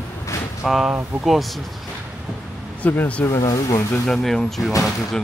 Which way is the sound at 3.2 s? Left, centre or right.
Left.